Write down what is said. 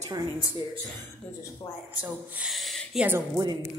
Turning stairs. They're just flat. So he has a wooden.